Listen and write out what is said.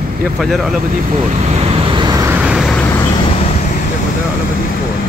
ये फजर अलबदी फोर्ट, ये फजर अलबदी फोर्ट।